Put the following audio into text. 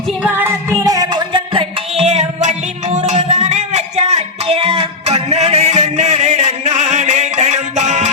மரத்திலே ஊஞ்சல் கட்டிய வள்ளி முருகனை வச்சாட்டிய. தன்னனே நன்னனே நன்னானே தனம்.